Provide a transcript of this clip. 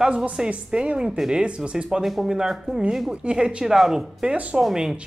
Caso vocês tenham interesse, vocês podem combinar comigo e retirá-lo pessoalmente.